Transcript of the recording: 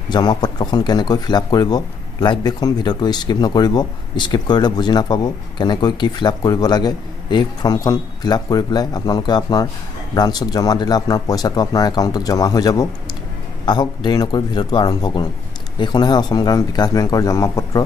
জমা পত্ৰখন কেনেকৈ ফিল আপ কৰিব। লাইভ দেখুৱাম, ভিডিঅ'টো স্কিপ নকৰিব, স্কিপ কৰিলে বুজি নাপাব কেনেকৈ কি ফিল আপ কৰিব লাগে। এই ফৰ্মখন ফিল আপ কৰি পেলাই আপোনালোকে আপোনাৰ ব্ৰাঞ্চত জমা দিলে আপোনাৰ পইচাটো আপোনাৰ একাউণ্টত জমা হৈ যাব। আহক, দেৰি নকৰি ভিডিঅ'টো আৰম্ভ কৰোঁ। এইখনহে অসম গ্ৰামীণ বিকাশ বেংকৰ জমা পত্ৰ।